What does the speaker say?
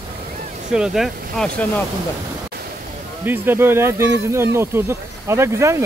Şurada ağaçların altında. Biz de böyle denizin önüne oturduk. Ada güzel mi?